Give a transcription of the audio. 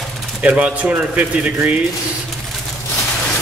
At about 250 degrees.